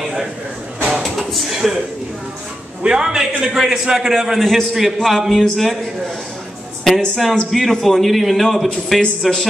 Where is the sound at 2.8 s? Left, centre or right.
Centre.